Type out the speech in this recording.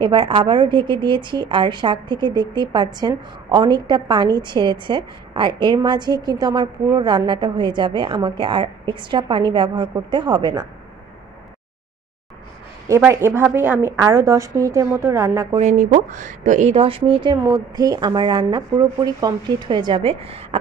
এবার আবারও ঢেকে দিয়েছি। আর শাক থেকে দেখতেই পাচ্ছেন অনেকটা পানি ছেড়েছে। আর এর মাঝেই কিন্তু আমার পুরো রান্নাটা হয়ে যাবে, আমাকে আর এক্সট্রা পানি ব্যবহার করতে হবে না। এবার এভাবেই আমি আরও 10 মিনিটের মতো রান্না করে নিব। তো এই 10 মিনিটের মধ্যেই আমার রান্না পুরোপুরি কমপ্লিট হয়ে যাবে।